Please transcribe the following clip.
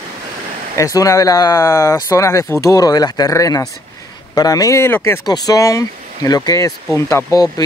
Es una de las zonas de futuro de Las Terrenas. Para mí lo que es Cosón, lo que es Punta Popi,